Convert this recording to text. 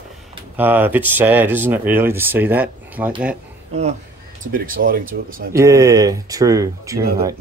A bit sad, isn't it, really, to see that like that? It's a bit exciting too at the same time. Yeah, true, mate.